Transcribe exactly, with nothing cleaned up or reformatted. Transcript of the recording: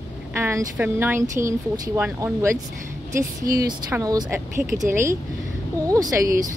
And from nineteen forty-one onwards, disused tunnels at Piccadilly were also used.